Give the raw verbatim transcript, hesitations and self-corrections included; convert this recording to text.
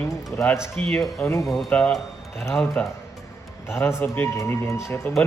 રાજકીય અનુભવતા ધરાવતા ધારાસભ્ય ગેનીબેન છે. તો.